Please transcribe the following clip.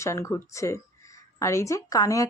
ঘুরছে। আর এই যে কানে।